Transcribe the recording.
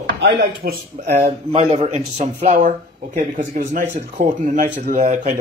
I like to put my liver into some flour, okay, because it gives a nice little coating, a nice little kind